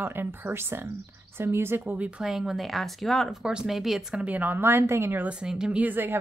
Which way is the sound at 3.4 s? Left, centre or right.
Centre.